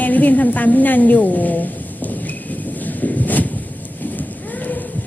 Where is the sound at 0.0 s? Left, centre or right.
Left.